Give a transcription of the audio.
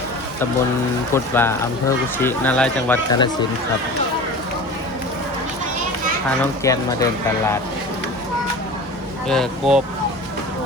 ตำบลกุดหว้าอำเภอกุชินารายณ์จังหวัดกาฬสินธุ์ครับ พาน้องแกนมาเดินตลาด เออกบ